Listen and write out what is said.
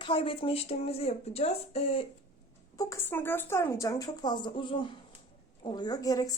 Kaybetme işlemimizi yapacağız. Bu kısmı göstermeyeceğim. Çok fazla uzun oluyor. Gereksiz.